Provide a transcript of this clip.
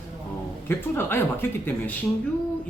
갭투자가 아예 막혔기 때문에 신규.